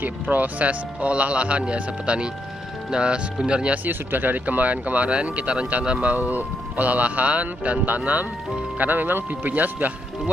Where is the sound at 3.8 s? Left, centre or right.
Right.